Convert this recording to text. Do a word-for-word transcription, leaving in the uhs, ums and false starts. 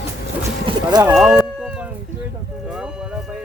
અરે હા, હું પણ ઊંચો થતો. બોલો ભાઈ.